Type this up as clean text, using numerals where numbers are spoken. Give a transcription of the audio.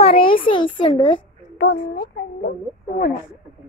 കുറേ സൈസ് ഉണ്ട്. ഇപ്പൊ 1, 2, 3.